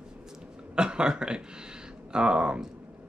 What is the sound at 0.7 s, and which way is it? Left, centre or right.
Speech, right.